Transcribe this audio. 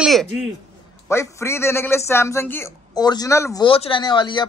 लिए जी भाई फ्री देने के लिए सैमसंग की ओरिजिनल वॉच रहने वाली है।